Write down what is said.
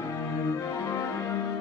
(no speech)